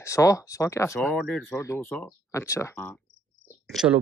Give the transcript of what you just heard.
100 क्या? 100, 150, 200। अच्छा। हाँ। चलो।